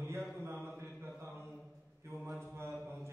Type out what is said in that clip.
को मैं आमंत्रित करता हूं कि वो मंच पर पहुंचे।